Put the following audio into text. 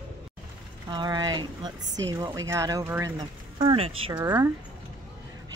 All right, let's see what we got over in the furniture.